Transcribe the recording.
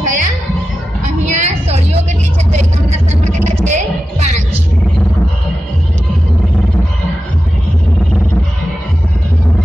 થયા. અહીંયા સળીઓ કેટલી છે? તો એકમના સ્થાનમાં કેટલા છે? 5.